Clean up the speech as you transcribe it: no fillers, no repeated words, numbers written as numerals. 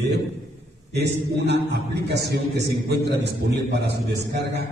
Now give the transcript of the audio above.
Es una aplicación que se encuentra disponible para su descarga.